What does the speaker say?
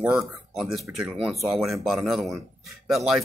Work on this particular one, so I went ahead and bought another one. That life.